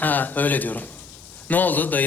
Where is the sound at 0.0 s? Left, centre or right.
Left.